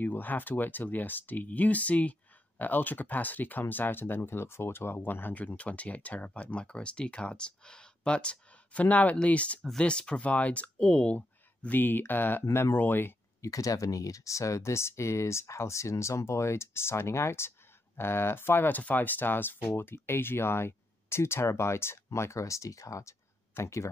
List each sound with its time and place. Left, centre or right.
0.0 s speech: left
5.6 s speech: left
11.7 s speech: left
12.4 s speech: left
12.7 s speech: left
13.4 s speech: left
18.7 s speech: left